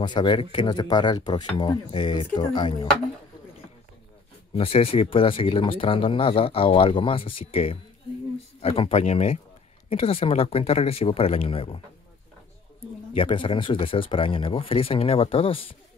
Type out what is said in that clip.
Vamos a ver qué nos depara el próximo año. No sé si pueda seguirles mostrando nada o algo más, así que acompáñenme mientras hacemos la cuenta regresiva para el año nuevo. ¿Ya pensarán en sus deseos para año nuevo? ¡Feliz año nuevo a todos!